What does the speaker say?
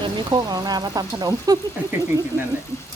มีโค้งออกนามาทำขนม นั่นแหละ